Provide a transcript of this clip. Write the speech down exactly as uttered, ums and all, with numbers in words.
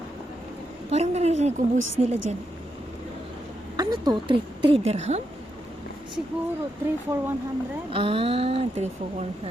Parang naririnig ko boses nila dyan. Ano to? three, three dirham? Siguro, three for one hundred. Ah, three for one hundred.